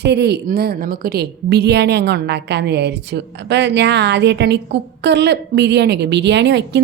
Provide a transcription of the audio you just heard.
ശരി, ഇന്ന് നമുക്കൊരു എഗ് ബിരിയാണി അങ്ങ് ഉണ്ടാക്കാമെന്ന് വിചാരിച്ചു. അപ്പോൾ ഞാൻ ആദ്യമായിട്ടാണ് ഈ കുക്കറിൽ ബിരിയാണി വയ്ക്കുന്നത്. ബിരിയാണി വയ്ക്കുന്ന.